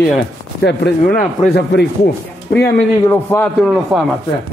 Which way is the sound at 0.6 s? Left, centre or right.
Left.